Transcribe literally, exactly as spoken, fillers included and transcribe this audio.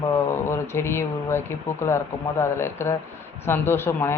ஒரு செடியை உருவாக்கி பூக்களை அறுக்கும் போது அதில் இருக்கிற சந்தோஷம் மன.